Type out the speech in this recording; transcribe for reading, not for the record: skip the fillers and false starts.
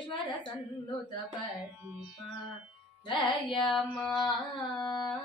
ಸನ್ನುತ ಪರಿಪಾಲಯ.